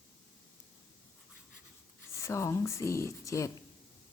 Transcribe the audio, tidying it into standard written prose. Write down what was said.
247